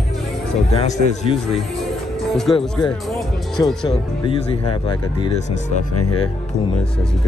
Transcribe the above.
So downstairs usually, what's good, what's good? Chill, chill. They usually have like Adidas and stuff in here, Pumas, as you can